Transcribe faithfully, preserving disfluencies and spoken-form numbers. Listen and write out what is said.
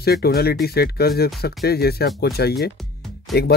से tonality set कर सकते हैं जैसे आपको चाहिए। एक बार।